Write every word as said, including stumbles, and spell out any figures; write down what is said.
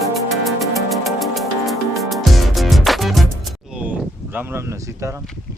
તો રામ રામ ને સીતારામ.